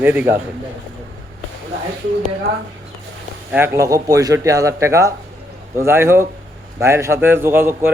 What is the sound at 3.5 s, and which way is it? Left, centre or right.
A man's voice, centre.